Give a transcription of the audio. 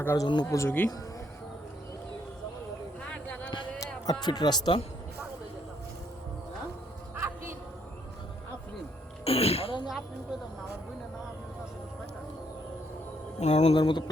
থাকার জন্য উপযোগী। 8 ফিট রাস্তা। ওনার মতো।